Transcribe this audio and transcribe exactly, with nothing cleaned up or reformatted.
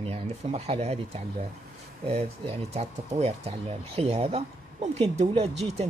يعني في المرحلة هذه تاع يعني تاع التطوير تاع الحي هذا، ممكن الدولة تجي.